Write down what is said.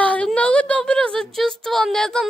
Многу добро се чувствувам, не знам.